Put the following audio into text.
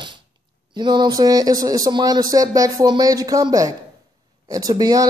You know what I'm saying? It's a minor setback for a major comeback. And to be honest,